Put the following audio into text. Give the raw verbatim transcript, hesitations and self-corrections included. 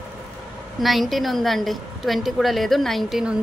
Nineteen ఉందండి, twenty కూడా లేదు, నైన్టీన్ ఉంది.